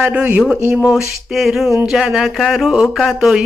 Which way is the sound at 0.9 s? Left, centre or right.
Centre.